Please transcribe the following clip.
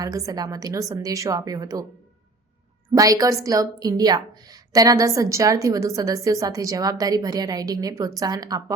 માર્ગ સલામતીનો સંદેશો આપ્યો હતો. બાઇકર્સ ક્લબ ઇન્ડિયા તેના 10,000થી વધુ સદસ્યો સાથે જવાબદારી ભર્યા રાઇડિંગને પ્રોત્સાહન આપવા.